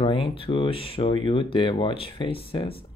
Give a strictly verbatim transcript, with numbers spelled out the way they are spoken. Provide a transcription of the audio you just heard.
Trying to show you the watch faces.